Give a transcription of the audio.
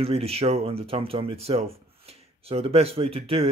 Really show on the TomTom itself. So the best way to do